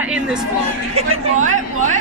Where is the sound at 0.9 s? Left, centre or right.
Centre.